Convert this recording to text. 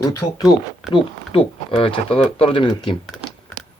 툭, 뚝, 뚝, 뚝, 이제 떨어지는 느낌.